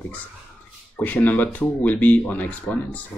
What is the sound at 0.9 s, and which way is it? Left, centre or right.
Speech, left.